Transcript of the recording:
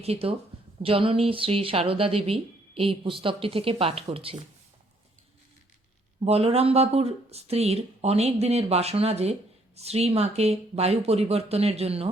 লিখিত জননী শ্রী সারদা দেবী এই পুস্তকটি থেকে পাঠ করছি। বলরামবাবুর স্ত্রীর অনেক দিনের বাসনা যে শ্রীমাকে বায়ু পরিবর্তনের জন্য